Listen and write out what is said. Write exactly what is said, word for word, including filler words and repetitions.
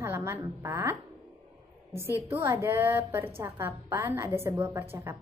Halaman empat. Di situ ada percakapan, ada sebuah percakapan.